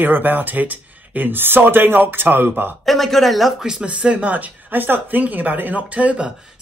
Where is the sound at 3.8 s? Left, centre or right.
Right.